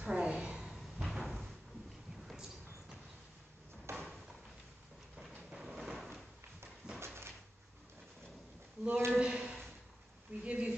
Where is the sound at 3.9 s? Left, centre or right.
Right.